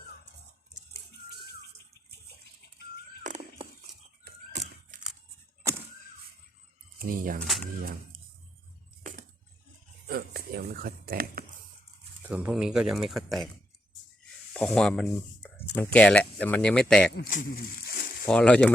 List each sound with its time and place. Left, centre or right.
3.2 s a sound: right
7.0 s speech: right
7.4 s speech: centre
7.8 s speech: right
10.1 s speech: right
12.3 s speech: centre
14.5 s speech: centre
17.2 s speech: left
18.3 s speech: centre